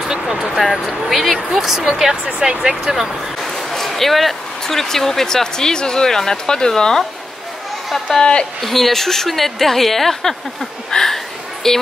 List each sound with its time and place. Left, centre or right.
0.0 s speech: centre
0.5 s a woman's voice: centre
2.4 s speech: centre
3.4 s speech: centre
8.2 s speech: left
8.5 s a woman's voice: centre